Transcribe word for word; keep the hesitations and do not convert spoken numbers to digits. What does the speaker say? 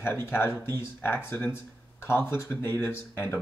Heavy casualties, accidents, conflicts with natives, and a